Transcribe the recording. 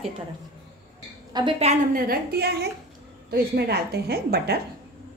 की तरफ। अभी पैन हमने रख दिया है, तो इसमें डालते हैं बटर।